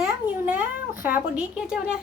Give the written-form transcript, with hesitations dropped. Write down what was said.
น้ำ หิวน้ำ ขาบ่ดิกเนี่ยเจ้าเนี่ย